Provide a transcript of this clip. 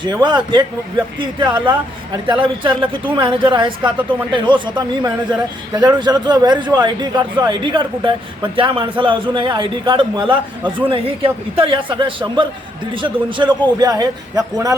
जेव्हा एक व्यक्ती इथे आला आणि त्याला विचारलं की तू मॅनेजर आहेस का, तर तो म्हणतो हो, स्वतः मी मॅनेजर आहे. त्याच्याकडे विचारलं, तुझा where is your ID card, तुझा ID card कुठं आहे? पण त्या माणसाला अजूनही ID card मला अजूनही किंवा इतर या सगळ्या 100, 150, 200 लोक उभे आहेत या कोणाला.